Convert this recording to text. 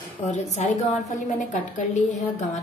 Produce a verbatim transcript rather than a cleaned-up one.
और सारी गंवार फली मैंने कट कर ली है। गंवार।